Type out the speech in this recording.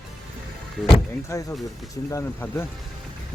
그 엔카에서도 이렇게 진단을 받은.